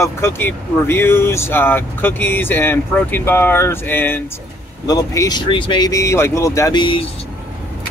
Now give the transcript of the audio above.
Cookie reviews, cookies and protein bars and little pastries maybe, like Little Debbie's.